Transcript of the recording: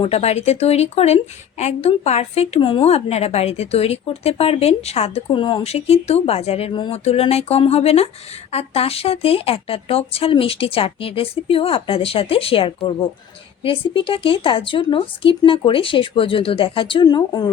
মোমোটা বাড়িতে তৈরি করেন, একদম পারফেক্ট মোমো আপনারা বাড়িতে তৈরি করতে পারবেন। স্বাদ কোনো অংশে কিন্তু বাজারের মোমো তুলনায় কম হবে না। আর তার সাথে একটা টক ঝাল মিষ্টি চাটনির রেসিপিও আপনাদের সাথে শেয়ার করব। রেসিপিটাকে তার জন্য স্কিপ না করে শেষ পর্যন্ত দেখার জন্য।